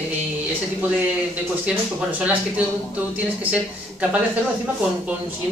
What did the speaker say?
Y ese tipo de cuestiones, pues bueno, son las que tú tienes que ser capaz de hacerlo encima con.